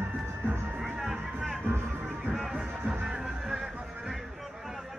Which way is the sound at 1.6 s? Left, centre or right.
Right.